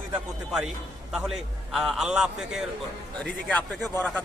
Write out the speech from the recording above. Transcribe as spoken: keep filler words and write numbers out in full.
করতে পারি, তাহলে আল্লাহ আপনাকে রিজিকে আপনাকে বরাকাত।